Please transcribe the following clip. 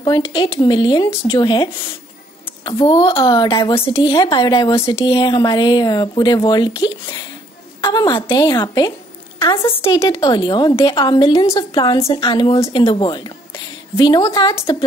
1.8 million जो है वो डाइवर्सिटी है, बायोडाइवर्सिटी है हमारे पूरे वर्ल्ड की। अब हम आते हैं यहाँ पे। As I stated earlier, there are millions of plants and animals in the world. We know that the